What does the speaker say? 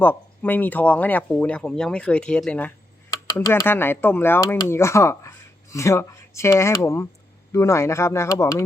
บอกไม่มีทองนะเนี่ยปูเนี่ยผมยังไม่เคย test เลยนะ เพื่อนๆท่านไหนต้มแล้วไม่มีก็ เดี๋ยวแชร์ให้ผมดูหน่อยนะครับนะเขาบอกไม่